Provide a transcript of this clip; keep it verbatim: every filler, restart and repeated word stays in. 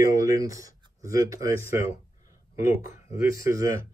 Violins that I sell. Look, this is a